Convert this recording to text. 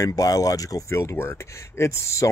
Biological fieldwork. It's so